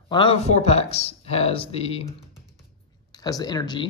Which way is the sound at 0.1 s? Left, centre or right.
Centre.